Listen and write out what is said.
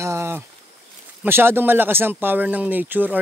Masyadong malakas ang power ng nature or